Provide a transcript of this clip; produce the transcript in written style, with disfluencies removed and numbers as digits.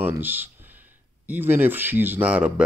Even if she's not a